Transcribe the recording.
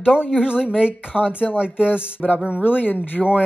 Don't usually make content like this, but I've been really enjoying